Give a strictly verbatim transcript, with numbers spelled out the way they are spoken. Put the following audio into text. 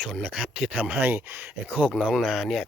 ชนนะครับที่ทำให้โคกหนองนาเนี่ย